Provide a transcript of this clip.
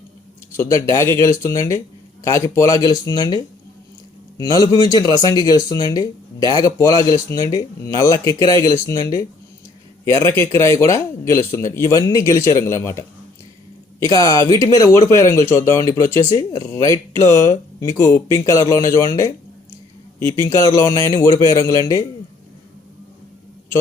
శుద్ధ డాగ గెలుస్తుందండి, కాకి పోలా గెలుస్తుందండి, నలుపు మించిన రసంగి గెలుస్తుందండి, డాగ పోలా గెలుస్తుందండి, నల్ల కెక్కిరాయి గెలుస్తుందండి, ఎర్ర కెక్కిరాయి కూడా గెలుస్తుందండి. ఇవన్నీ గెలిచే రంగులు అన్నమాట. ఇక వీటి మీద ఓడిపోయే రంగులు చూద్దామండి. ఇప్పుడు వచ్చేసి రైట్లో మీకు పింక్ కలర్లో ఉన్నాయి చూడండి. ఈ పింక్ కలర్లో ఉన్నాయని ఓడిపోయే రంగులండి.